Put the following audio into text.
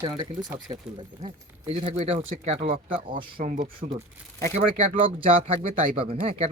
চ্যানেলটা কিন্তু সাবস্ক্রাইব করে রাখবেন। হ্যাঁ, এই যে থাকবে, এটা হচ্ছে ক্যাটালগটা, অসম্ভব সুন্দর, একেবারে ক্যাটালগ যা থাকবে তাই পাবেন। হ্যাঁ।